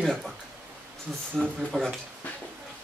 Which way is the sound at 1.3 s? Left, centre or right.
Centre.